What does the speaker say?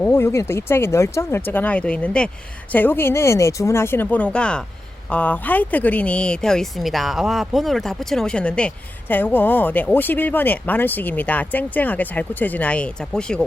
여기는 또 잎사귀 널쩍널쩍한 아이도 있는데, 자, 여기는 네, 주문하시는 번호가 화이트 그린이 되어 있습니다. 와, 번호를 다 붙여 놓으셨는데, 자, 요거 네, 51번에 만원씩입니다. 쨍쨍하게 잘 붙여진 아이. 자, 보시고.